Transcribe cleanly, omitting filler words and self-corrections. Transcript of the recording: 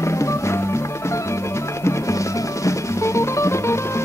(no speech)